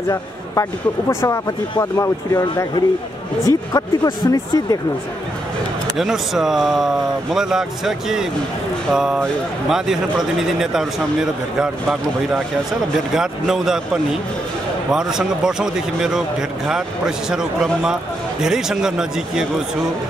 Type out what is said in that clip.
आज पार्टीको उपसभापति पदमा उठिरहँदाखेरि जित कतिको सुनिश्चित देख्नुहुन्छ? हेर्नुहोस्, मलाई लाग्छ कि महाधिवेशन प्रतिनिधि नेताहरूसँग मेरो भेटघाट बाक्लो भइराखेको छ र भेटघाट नहुँदा पनि उहाँहरूसँग वर्षौँदेखि मेरो भेटघाट प्रशिक्षणको क्रममा धेरैसँग नजिकिएको छु।